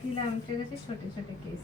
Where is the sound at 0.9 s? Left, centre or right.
Left.